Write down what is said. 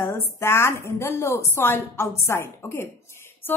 Than in the low soil outside. Okay. So